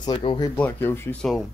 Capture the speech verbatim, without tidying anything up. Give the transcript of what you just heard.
It's like, oh hey Black Yoshi, so.